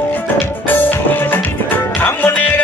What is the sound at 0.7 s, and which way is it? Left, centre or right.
Music, left.